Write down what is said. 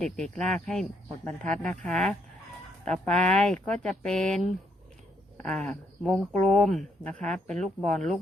เด็กๆลากให้หมดบรรทัดนะคะ ต่อไปก็จะเป็น วงกลมนะคะ เป็นลูกบอลลูก